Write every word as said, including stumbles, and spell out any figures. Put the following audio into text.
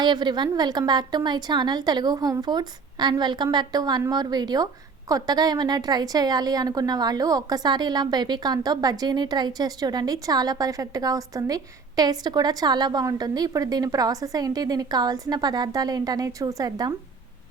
Hi everyone, welcome back to my channel Telugu Home Foods and welcome back to one more video. కొత్తగా ఏమైనా try చేయాలి అనుకున్న వాళ్ళు ఒక్కసారి ఇలా బేబీకార్న్తో బజ్జీని ట్రై చేసి చూడండి, చాలా పర్ఫెక్ట్గా వస్తుంది, టేస్ట్ కూడా చాలా బాగుంటుంది. ఇప్పుడు దీని ప్రాసెస్ ఏంటి, దీనికి కావాల్సిన పదార్థాలు ఏంటనేది చూసేద్దాం.